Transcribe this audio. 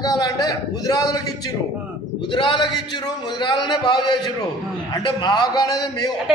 అంటే ముదిరాజులకు ఇచ్చిర్రు, ముదిరాలకు ఇచ్చిర్రు, ముదిరాలనే బాగు చేసిర్రు. అంటే మాకు అనేది మేము.